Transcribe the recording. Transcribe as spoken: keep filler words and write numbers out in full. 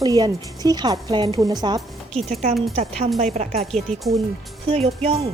เรียนที่ขาดแคลนทุนทรัพย์ กิจกรรมจัดทำใบประกาศเกียรติคุณ เพื่อยกย่อง